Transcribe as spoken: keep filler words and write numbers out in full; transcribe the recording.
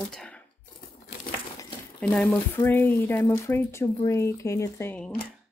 And I'm afraid, I'm afraid to break anything.